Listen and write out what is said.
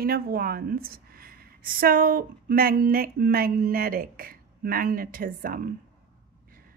Of Wands. So magnetic, magnetism.